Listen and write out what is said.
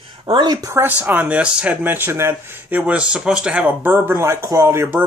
Early press on this had mentioned that it was supposed to have a bourbon-like quality, a